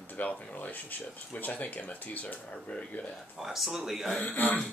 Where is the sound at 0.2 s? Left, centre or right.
Left.